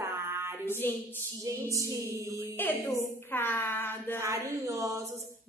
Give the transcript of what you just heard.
Gentil, educada, carinhosos.